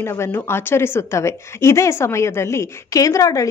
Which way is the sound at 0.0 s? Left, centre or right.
Left.